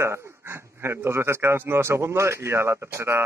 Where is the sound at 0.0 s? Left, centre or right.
Right.